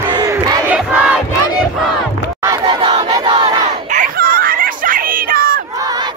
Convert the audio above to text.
نمی‌خوایم، نمی‌خوایم. ادامه دارد. ای خواهر شهیدان.